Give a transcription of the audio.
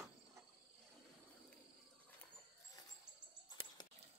(no speech)